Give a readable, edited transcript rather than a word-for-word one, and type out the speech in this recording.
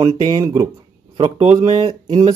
Contain group. Fructose में इनमें।